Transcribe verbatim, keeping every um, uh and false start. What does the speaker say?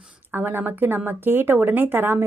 அவன் நமக்கு நம்ம கேட்ட உடனே தராமல்.